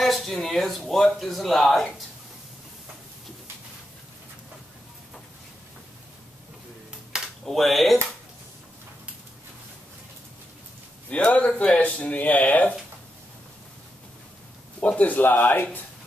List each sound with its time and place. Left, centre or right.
0.0 s speech: centre
7.4 s speech: centre
11.1 s speech: centre
14.8 s speech: left